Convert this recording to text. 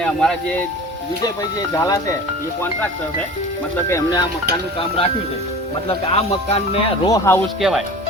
અમારા જે વિજયભાઈ જે ઝાલા છે એ કોન્ટ્રાક્ટર છે, મતલબ કે એમણે આ મકાનનું કામ રાખ્યું છે. મતલબ કે આ મકાનને રો હાઉસ કહેવાય.